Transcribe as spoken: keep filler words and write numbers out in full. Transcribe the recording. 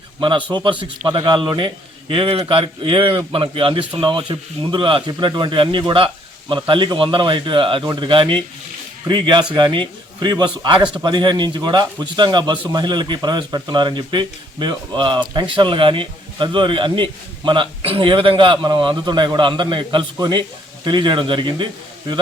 మన super six పథకాల్లోనే ఏమేమి కార్య ఏమేమి మనకి అందిస్తున్నామో చెప్ ముందుగా చెప్పినటువంటి అన్నీ కూడా మన తల్లికి వందనం అయితే అటువంటిది కానీ, ఫ్రీ గ్యాస్ కానీ, free bus August పదిహేను నుంచి కూడా ఉచితంగా బస్సు మహిళలకి ప్రవేశపెడుతున్నారని చెప్పి మేము ఆ, పెన్షన్లు కానీ తదితర అన్ని మన ఏ విధంగా మనం అందుతున్నాయి కూడా అందరినీ కలుసుకొని తెలియజేయడం జరిగింది. వివిధ.